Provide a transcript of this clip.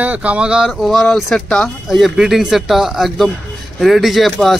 কামাগার overall সেটটা, এই যে ব্রিডিং সেটটা একদম রেডি যে।